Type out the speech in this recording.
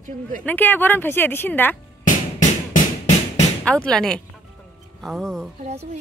Nang khe boron phaisi ADC da? Agartala ne? Oh.